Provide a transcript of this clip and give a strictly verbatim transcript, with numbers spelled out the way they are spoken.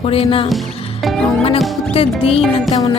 ঘোরে না, মানে ঘুরতে দিই না তেমন।